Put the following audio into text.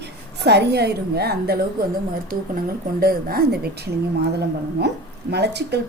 சரியாயிருங்க. அந்த அளவுக்கு வந்து மருத்துவ குணங்கள் கொண்டது தான் இந்த வெற்றிலையும் மாதுளம்பழமும். மலச்சிக்கல்.